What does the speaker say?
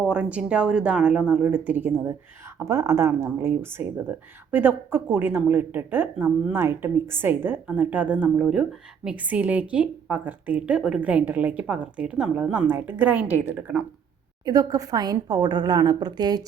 ഓറഞ്ചിന്റെ ആ ഒരു ഇതാണല്ലോ നമ്മൾ എടുത്തിരിക്കുന്നത്. അപ്പോൾ അതാണ് നമ്മൾ യൂസ് ചെയ്തത്. അപ്പോൾ ഇതൊക്കെ കൂടി നമ്മൾ ഇട്ടിട്ട് നന്നായിട്ട് മിക്സ് ചെയ്ത്, എന്നിട്ട് അത് നമ്മളൊരു മിക്സിയിലേക്ക് പകർത്തിയിട്ട് ഒരു ഗ്രൈൻഡറിലേക്ക് പകർത്തിയിട്ട് നമ്മളത് നന്നായിട്ട് ഗ്രൈൻഡ് ചെയ്തെടുക്കണം. ഇതൊക്കെ ഫൈൻ പൗഡറുകളാണ്. പ്രത്യേകിച്ച്.